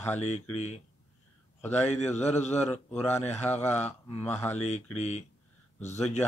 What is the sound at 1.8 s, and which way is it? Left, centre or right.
Speech, left.